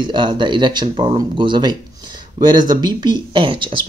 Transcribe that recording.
The erection problem goes away. Whereas the BPH,